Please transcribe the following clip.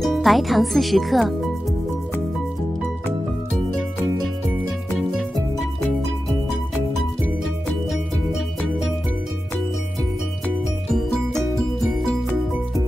白糖40克。